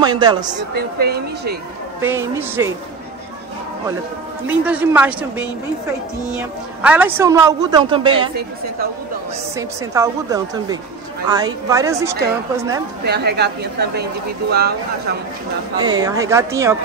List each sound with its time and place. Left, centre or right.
0.0 s a woman's voice: centre
0.7 s a woman's voice: right
2.0 s a woman's voice: centre
4.5 s a woman's voice: centre
6.8 s a woman's voice: centre
9.6 s a woman's voice: centre
13.0 s a woman's voice: right
15.8 s a woman's voice: centre